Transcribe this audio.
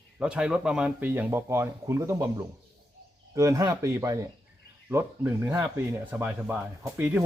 แล้วใช้รถประมาณปีอย่างบกเนี่ยคุณก็ต้องบำรุง เกิน 5 ปีไปเนี่ย รถ1-5 ปีเนี่ยสบายๆพอปีที่